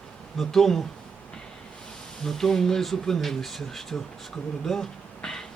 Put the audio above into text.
На тому ми і зупинилися, що Сковорода.